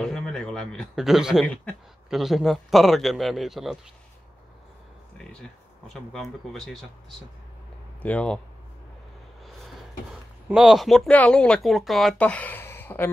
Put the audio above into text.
On siinä melko lämmin. Kyllä siinä tarkenee niin sanotusti. Ei se. On se mukavampi kuin vesisatteessa. Joo. No, mut minä luulen, kuulkaa, että ei.